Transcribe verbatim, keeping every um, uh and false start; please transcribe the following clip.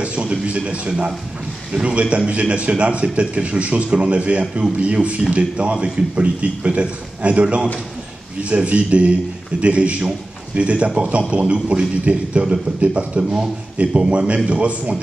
De musée national. Le Louvre est un musée national, c'est peut-être quelque chose que l'on avait un peu oublié au fil des temps, avec une politique peut-être indolente vis-à-vis des, des régions. Il était important pour nous, pour les directeurs de département et pour moi-même, de refonder.